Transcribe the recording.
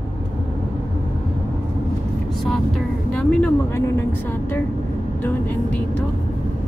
Sutter. Dami namang ano ng Sutter. Doon and dito.